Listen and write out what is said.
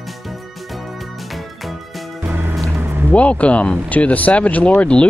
Welcome to the Savage Lord Loot.